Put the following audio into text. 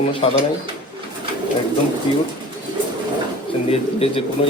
কোনো সাদা নাই, একদম পিওর। যে কোনো।